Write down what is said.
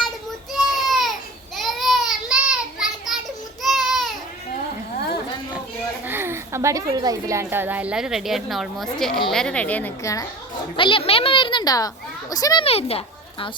Ambadi full വൈബിലാണ് കേട്ടോ. അതാ എല്ലാവരും റെഡി ആയിട്ടുണ്ട്. ഓൾമോസ്റ്റ് എല്ലാവരും റെഡിയായി നിൽക്കുകയാണ്. വലിയ മേമ വരുന്നുണ്ടോ? ഉഷ മേമ വരുന്നുണ്ടോ? ആ.